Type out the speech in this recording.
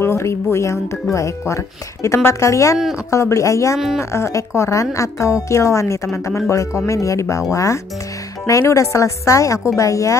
Ribu ya untuk 2 ekor. Di tempat kalian kalau beli ayam ekoran atau kiloan nih teman-teman, boleh komen ya di bawah. Nah ini udah selesai aku bayar.